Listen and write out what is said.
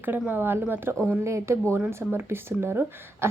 ఇక్కడ మా వాళ్ళు మాత్రం ఓన్లీ అయితే బోనం సమర్పిస్తున్నారు.